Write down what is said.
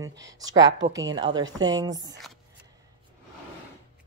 Scrapbooking and other things.